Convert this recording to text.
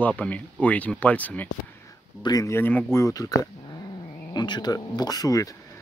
Лапами, ой, этими пальцами. Блин, я не могу его только... Он что-то буксует.